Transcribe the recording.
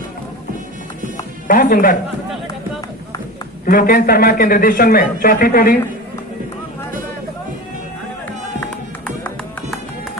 बहुत सुंदर। लोकेन्द्र शर्मा के निर्देशन में चौथी टोली।